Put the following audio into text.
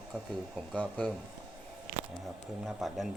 ก็คือผมก็เพิ่ม นะครับ เพิ่มหน้าปัดด้าน